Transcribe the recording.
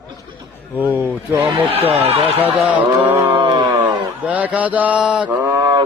ও চমৎকার, দেখা যাক, দেখা যাক।